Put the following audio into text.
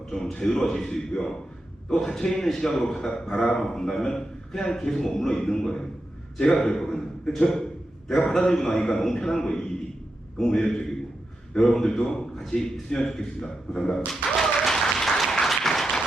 좀 자유로워질 수 있고요. 또 닫혀있는 시각으로 바라만 본다면 그냥 계속 머물러 있는 거예요. 제가 그랬거든요. 내가 받아들이고 나니까 너무 편한 거예요, 이 일이. 너무 매력적이고. 여러분들도 같이 했으면 좋겠습니다. 감사합니다.